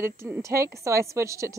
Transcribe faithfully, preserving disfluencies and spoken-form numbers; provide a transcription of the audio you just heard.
It didn't take, so I switched it to